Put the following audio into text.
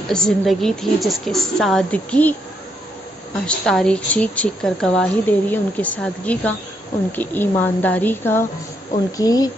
ज़िंदगी थी जिसकी सादगी आज तारीख चीख चीख कर गवाही दे रही है उनकी सादगी का, उनकी ईमानदारी का, उनकी।